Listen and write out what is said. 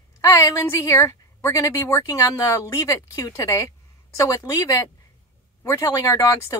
Hi, Lindsay here. We're going to be working on the Leave It cue today. So with Leave It, we're telling our dogs to